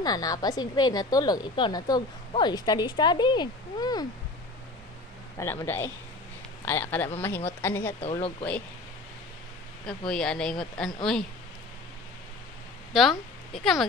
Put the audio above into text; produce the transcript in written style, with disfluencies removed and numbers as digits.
Na pa si Gray natulog, ikaw natulog. Oh, study study. Wala mo da eh. Wala ka na mamahingutan na siya tulog ko eh. Kakuya na hingutan oy. Dong, di ka mag.